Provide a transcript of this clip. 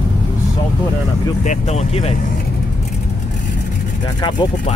O sol torando, abriu o tetão aqui, velho. Já acabou com o pai.